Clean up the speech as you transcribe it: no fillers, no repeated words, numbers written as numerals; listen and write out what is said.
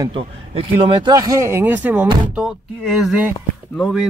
El kilometraje en este momento es de